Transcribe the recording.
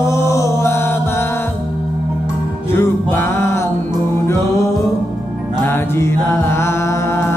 Amang, jumpangmu do na jinalahan.